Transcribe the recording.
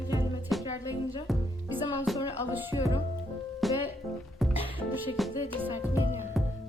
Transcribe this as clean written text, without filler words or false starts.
Kendime tekrarlayınca bir zaman sonra alışıyorum ve bu şekilde cesaretimi yeniyorum.